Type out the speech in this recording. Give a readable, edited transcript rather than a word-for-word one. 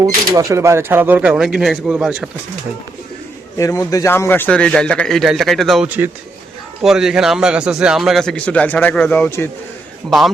কবুতরগুলো আসলে বাইরে ছাড়া দরকার, অনেকদিন হয়ে গেছে কবুতর বাইরে ছাড়তেছে না ভাই। এর মধ্যে যে আম গাছটার এই ডালটা কাইটা দেওয়া উচিত। পরে যেখানে আমড়া গাছ আছে, আমড়া গাছে কিছু ডাল ছাড়াই করে দেওয়া উচিত, বা আম।